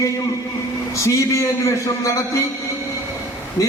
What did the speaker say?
CBI അന്വേഷണം നടത്തി.